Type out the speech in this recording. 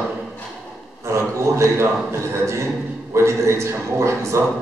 راكو، ليلى بالهدين، وليد أيت حمو، وحمزة.